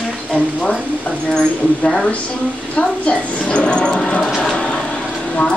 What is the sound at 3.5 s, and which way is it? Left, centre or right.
Speech, left.